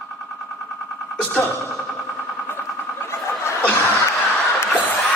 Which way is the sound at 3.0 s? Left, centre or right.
Left.